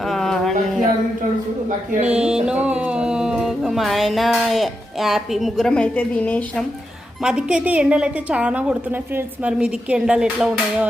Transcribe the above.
నేను, మా ఆయన, యాపీ ముగ్గురం అయితే తినేసినాం. మా దిక్కు అయితే ఎండలు అయితే చాలా కొడుతున్నాయి ఫ్రెండ్స్. మరి మీ దిక్కు ఎండలు ఎట్లా ఉన్నాయో.